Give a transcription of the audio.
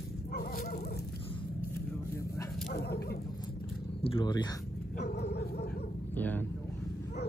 Gloria. Yan.